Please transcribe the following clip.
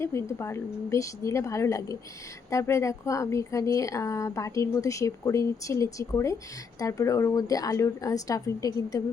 কিন্তু বেশ দিলে ভালো লাগে। তারপরে দেখো আমি এখানে বাটির মতো শেপ করে নিচ্ছি লেচি করে। তারপরে ওর মধ্যে আলুর স্টাফিংটা কিন্তু আমি।